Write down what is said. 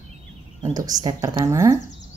Untuk step pertama,